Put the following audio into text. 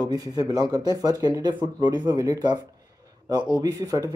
OBC से belong करते हैं। Such candidate should produce valid caste OBC certificate।